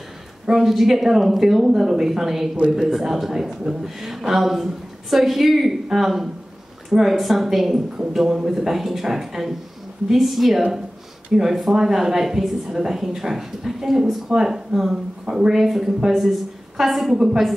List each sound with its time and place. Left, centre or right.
0.5 s a woman's voice: centre